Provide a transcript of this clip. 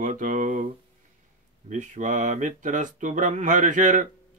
विश्वामित्रस्तु ब्रह्मर्षिर्।